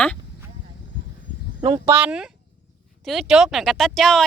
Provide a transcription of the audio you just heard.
ลุงปัน ถือจกนั่นก็ตาจ้อ